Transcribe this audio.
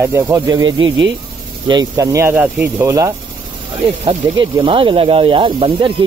देखो द्विवेदी जी, ये कन्या राशि झोला, अरे सब जगह दिमाग लगाओ यार, बंदर की।